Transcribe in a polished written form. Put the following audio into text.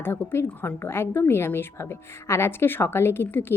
বাঁধাকপির ঘন্ট, একদম নিরামিষভাবে। আর আজকে সকালে কিন্তু